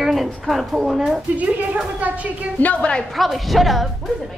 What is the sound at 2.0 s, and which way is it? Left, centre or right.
Speech, right.